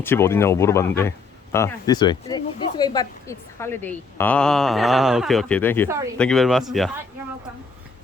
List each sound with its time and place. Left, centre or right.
0.0 s speech: centre